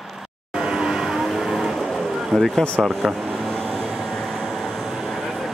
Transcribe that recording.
Река Сарка.